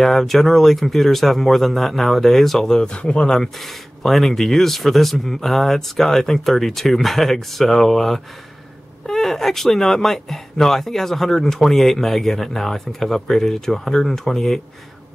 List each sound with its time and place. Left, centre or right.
0.0 s speech: centre
2.8 s speech: left
3.3 s speech: centre